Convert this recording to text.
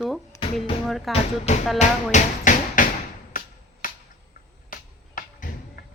বিল্ডিংয়ের কাজও দোতলা হয়ে আসছে।